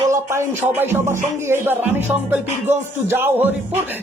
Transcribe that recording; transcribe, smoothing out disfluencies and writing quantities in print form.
পোলা পাইন সবাই সবার সঙ্গী। এইবার রানী সংকল পীরগঞ্জ টু যাও হরিপুর।